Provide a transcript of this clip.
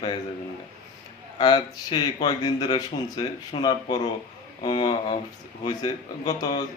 পেয়ে যাবেন। আর সে কয়েকদিন ধরে শুনছে, শোনার পরও হয়েছে। গত